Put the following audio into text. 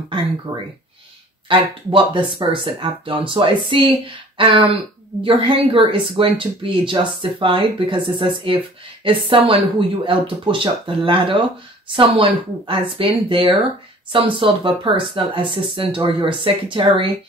angry at what this person have done. So I see your anger is going to be justified because it's as if it's someone who you helped to push up the ladder, someone who has been there, some sort of a personal assistant or your secretary.